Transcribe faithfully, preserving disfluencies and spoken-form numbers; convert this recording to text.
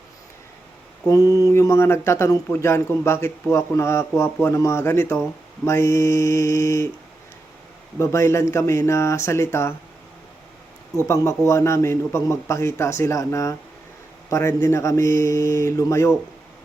Kung yung mga nagtatanong po dyan kung bakit po ako nakakuha po ng mga ganito, may babaylan kami na salita upang makuha namin, upang magpakita sila na para hindi na kami lumayo.